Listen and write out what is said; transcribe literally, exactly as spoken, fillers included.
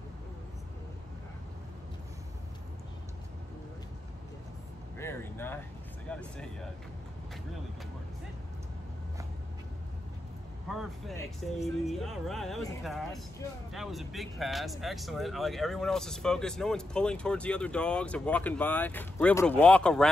Good boys, good. Good. Yes. Very nice. I gotta say, yeah, really good work. Sit. Perfect, Sadie. All right, that was a pass. That was a big pass. Excellent. I like everyone else is focused. No one's pulling towards the other dogs. They're walking by. We're able to walk around.